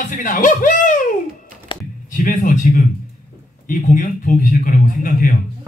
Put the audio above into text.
반갑습니다. 우후! 집에서 지금 이 공연 보고 계실 거라고 생각해요.